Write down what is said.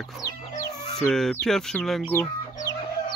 W pierwszym lęgu.